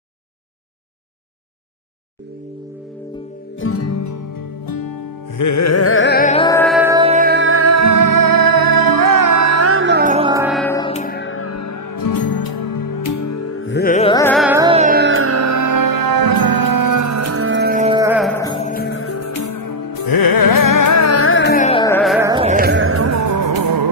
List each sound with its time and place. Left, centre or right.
3.5 s music: left; by 18.3 s centre
18.4 s music: centre; by 23.9 s right